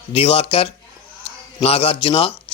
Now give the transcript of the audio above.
Diwakar, Nagarjuna.